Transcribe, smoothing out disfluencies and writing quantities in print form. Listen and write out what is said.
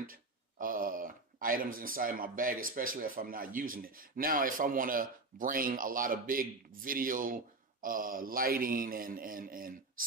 Items inside my bag, especially if I'm not using it. Now, if I want to bring a lot of big video lighting and